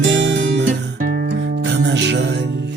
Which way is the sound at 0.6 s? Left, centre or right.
Right.